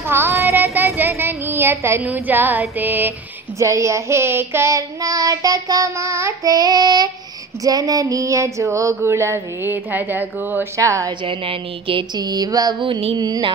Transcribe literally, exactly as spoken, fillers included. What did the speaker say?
ಭಾರತ ಜನನಿಯ ತನುಜಾತೆ, ಜಯ ಹೇ ಕರ್ನಾಟಕ ಮಾತೆ. ಜನನಿಯ ಜೋಗುಳ ವೇದದ ಘೋಷ, ಜನನಿಗೆ ಜೀವವು ನಿನ್ನ.